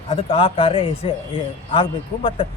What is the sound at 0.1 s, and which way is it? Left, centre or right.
Speech, left.